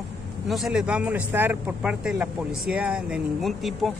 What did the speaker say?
No se les va a molestar por parte de la policía de ningún tipo.